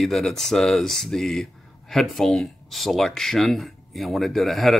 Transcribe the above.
That it says the headphone selection. And what I did ahead of